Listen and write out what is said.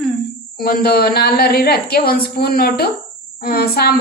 ಒಂದು ನಾಲ್ವರು ಇರೋದಕ್ಕೆ ಒಂದು ಸ್ಪೂನ್ ನೋಟು ಸಾಂಬಾರು.